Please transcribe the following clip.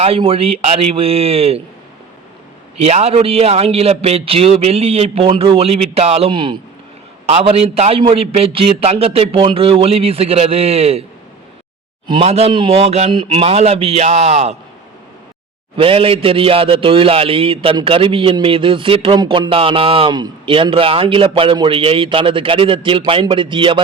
தாய்மொழி அறிவு. யாருடைய ஆங்கில பேச்சு வெள்ளியைப் போன்று ஒளிவிட்டாலும் அவரின் தாய்மொழி பேச்சு தங்கத்தைப் போன்று ஒளி வீசுகிறது? மதன் மோகன் மாளவியா. வேலை தெரியாத தொழிலாளி தன் கருவியின் மீது சீற்றம் கொண்டானாம் என்ற ஆங்கில பழமொழியை தனது கடிதத்தில் பயன்படுத்தியவர்?